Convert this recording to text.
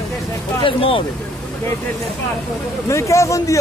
Porque es móvil. Me cago en Dios.